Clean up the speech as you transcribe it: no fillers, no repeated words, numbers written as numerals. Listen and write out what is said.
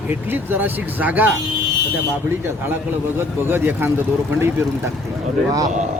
भेटलीच जराशी जागा तर त्या बाबळीच्या झाडाकडे बघत बघत एखादं दोरखंडही पेरून टाकते.